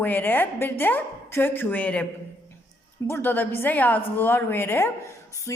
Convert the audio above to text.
Verib, bir de kök verib. Burada da bize yazılılar verib.